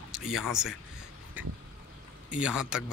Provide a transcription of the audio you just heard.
यहाँ से यहाँ तक।